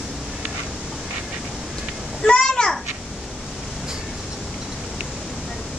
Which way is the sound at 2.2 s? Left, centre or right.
Centre.